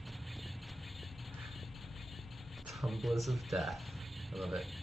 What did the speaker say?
Tumblers of Death. I love it.